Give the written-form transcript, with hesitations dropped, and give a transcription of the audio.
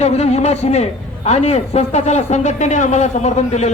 हिमाशीने आणि संस्थाचालक संघटनेने आम्हाला समर्थन दिलेलं.